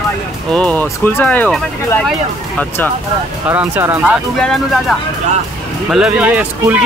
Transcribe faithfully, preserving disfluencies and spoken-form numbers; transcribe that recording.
ओ school से आए हो? अच्छा, आराम से आराम से। मतलब ये स्कूल की।